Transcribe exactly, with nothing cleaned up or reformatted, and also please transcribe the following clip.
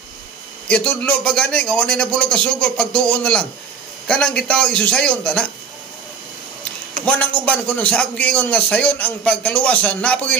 Itudlo pa gani nga walay napulo ka sugo, pagtuon na lang. Kanang gitawag isusayon ta na. Mo nang uban kuno sa akong giingon nga sayon ang pagkaluwasan, napag.